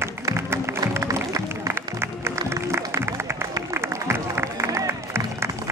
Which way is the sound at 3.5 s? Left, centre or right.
Right.